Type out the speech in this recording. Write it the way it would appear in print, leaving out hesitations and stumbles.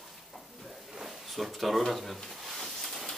42 размер.